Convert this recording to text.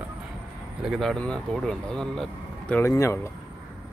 അതിലേക്ക് താടുന്ന തോട് കണ്ടോ, അത് നല്ല തെളിഞ്ഞ വെള്ളം.